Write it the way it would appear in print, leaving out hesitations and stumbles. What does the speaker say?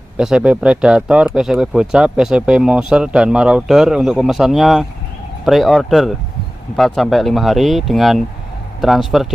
PCP Predator, PCP Bocap, PCP Moser, dan Marauder. Untuk pemesannya pre-order 4-5 hari dengan transfer.